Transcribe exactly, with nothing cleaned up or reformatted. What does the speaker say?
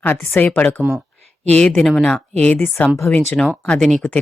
అతిశయపడకుము. ఏ దినమున ఏది సంభవించునో అది నీకు.